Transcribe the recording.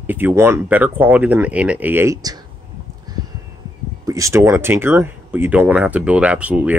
If you want better quality than an A8, but you still want to tinker, but you don't want to have to build absolutely